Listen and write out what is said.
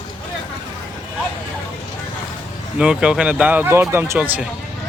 নৌকা ওখানে দরদাম চলছে।